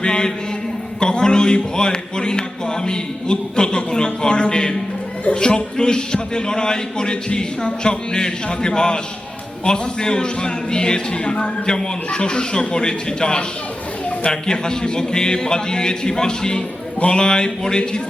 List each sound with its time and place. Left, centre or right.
0.0 s a man's voice: left